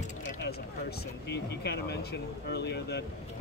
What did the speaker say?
As a person? He kind of mentioned earlier that